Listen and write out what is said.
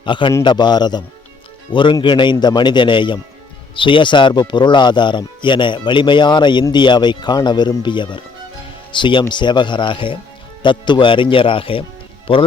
அகண்ட பாரதம், ஒருங்கிணைந்த மனிதநேயம், சுயசார்பு பொருளாதாரம் என வலிமையான இந்தியாவை காண விரும்பியவர். சுயம் சேவகராக, தத்துவ அறிஞராக,